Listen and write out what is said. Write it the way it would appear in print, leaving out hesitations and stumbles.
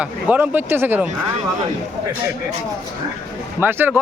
গরম পড়তেছে কেরম মাস্টার?